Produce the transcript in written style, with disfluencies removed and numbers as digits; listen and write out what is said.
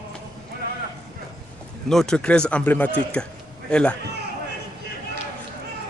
Notre crèche emblématique est là.